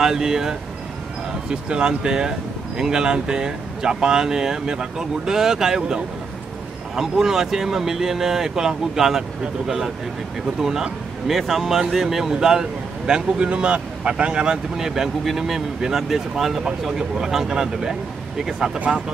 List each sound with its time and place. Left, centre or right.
0.0 s speech: centre
14.9 s speech: centre
18.8 s speech: right